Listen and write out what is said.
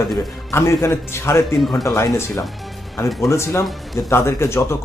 দিবে। আমি ওখানে 3.5 ঘন্টা লাইনে ছিলাম। আমি বলেছিলাম যে তাদেরকে যত